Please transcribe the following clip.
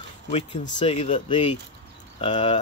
We can see that the